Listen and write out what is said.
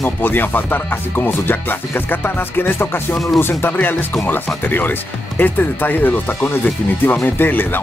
No podían faltar, así como sus ya clásicas katanas, que en esta ocasión no lucen tan reales como las anteriores. Este detalle de los tacones definitivamente le da